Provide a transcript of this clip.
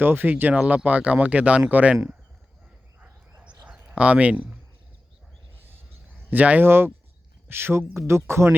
তৌফিক যেন আল্লাহ পাক আমাকে দান করেন, আমিন। যাই হোক, সুখ দুঃখ।